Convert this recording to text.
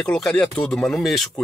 Colocaria tudo, mas não mexo com